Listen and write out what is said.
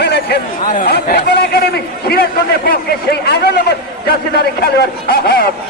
ফেলেছেন। Football academy সিরাজগঞ্জের পক্ষে সেই 11 নম্বর জার্সিধারী খেলোয়াড়।